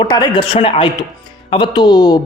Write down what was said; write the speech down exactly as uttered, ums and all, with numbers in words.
ಒಟ್ಟಾರೆ ಘರ್ಷಣೆ ಆಯಿತು ಅವತ್ತು.